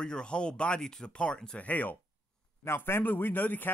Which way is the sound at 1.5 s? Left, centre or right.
Left.